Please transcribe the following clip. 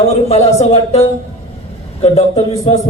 त्यावरून मला असं वाटतं की डॉक्टर विश्वास.